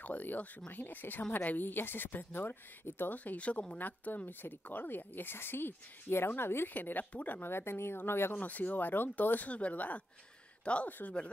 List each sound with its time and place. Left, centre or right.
0.0 s speech: left
3.3 s speech: left
6.7 s speech: left
7.5 s speech: left
8.4 s speech: left
9.5 s speech: left